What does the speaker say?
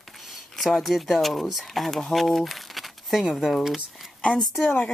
So I did those. I have a whole thing of those. And still, like